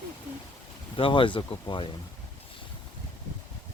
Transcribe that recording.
Давай закопаємо.